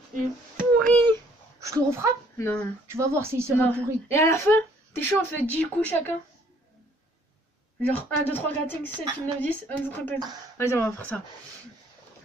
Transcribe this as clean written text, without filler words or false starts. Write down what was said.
Il est pourri. Je le refrappe? Non. Tu vas voir s'il sera pourri. Et à la fin, t'es chaud, on fait 10 coups chacun. Genre 1, 2, 3, 4, 5, 6, 7, 8, 9, 10, 1, 2, 3, 4. Vas-y, on va faire ça.